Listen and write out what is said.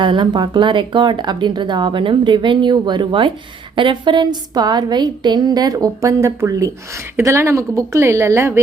அதெல்லாம் பார்க்கலாம். ரெக்கார்ட் அப்படின்றது ஆவணம், ரெவென்யூ வருவாய், ரெஃபரன்ஸ் பார்வை, டெண்டர் ஒப்பந்த புள்ளி. இதெல்லாம் நமக்கு புக்கில் இல்லைல்ல.